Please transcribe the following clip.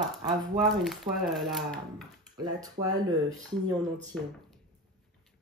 À voir une fois la toile finie en entier.